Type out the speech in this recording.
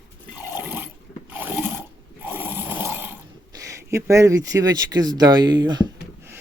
І перві цівочки з даюю.